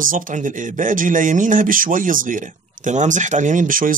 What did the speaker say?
بالضبط عند ال A، باجي ليمينها بشوي صغيرة، تمام؟ زحت على اليمين بشوي.